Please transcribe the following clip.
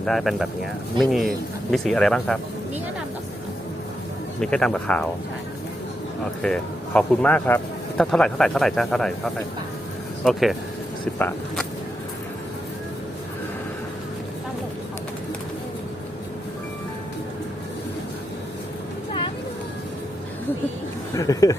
ได้เป็นแบบเนี้ยไม่มีมีสีอะไรบ้างครับ มีแค่ดำกับขาว มีแค่ดำกับขาว ใช่ค่ะ โอเค ขอบคุณมากครับ เท่าไหร่เท่าไหร่เท่าไหร่จ้าเท่าไหร่เท่าไหร่โอเค10 บาท ตลกเขา